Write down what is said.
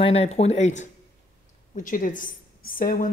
99.8, which is 7.